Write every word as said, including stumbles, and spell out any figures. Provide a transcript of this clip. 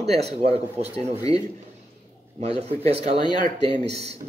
Dessa agora que eu postei no vídeo, mas eu fui pescar lá em Artemis.